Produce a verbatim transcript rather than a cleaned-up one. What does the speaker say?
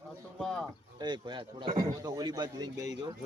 એ ભયા, થોડા તો ઓલી બાજુ જઈને બેહી દો.